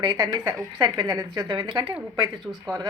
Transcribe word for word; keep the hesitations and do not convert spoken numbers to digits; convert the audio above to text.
ఇప్పుడైతే అన్ని ఉప్పు సరిపోయిందా లేదో చూద్దాం, ఎందుకంటే ఉప్పు అయితే చూసుకోవాలి.